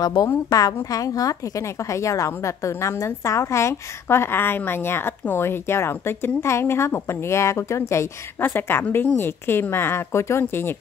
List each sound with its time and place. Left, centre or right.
0.0 s a woman's voice: left
8.4 s a woman's voice: left